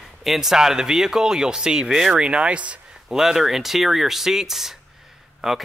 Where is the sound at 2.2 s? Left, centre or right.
Right.